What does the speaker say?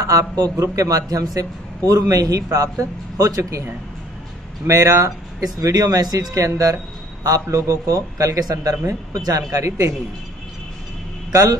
आपको ग्रुप के माध्यम से पूर्व में ही प्राप्त हो चुकी हैं। मेरा इस वीडियो मैसेज के अंदर आप लोगों को कल के संदर्भ में कुछ जानकारी देनी है। कल।